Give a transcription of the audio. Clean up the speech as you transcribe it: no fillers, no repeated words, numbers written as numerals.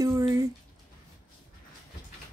Doei!